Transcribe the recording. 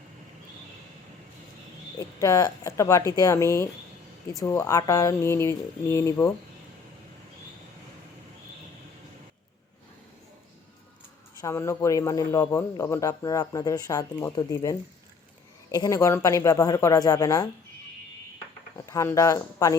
একটা বাটিতে আমি কিছু আটা নিয়ে নিব। সামান্য পরিমাণে লবণটা আপনারা আপনাদের স্বাদ মতো দিবেন। এখানে গরম পানি ব্যবহার করা যাবে না, ঠান্ডা পানি।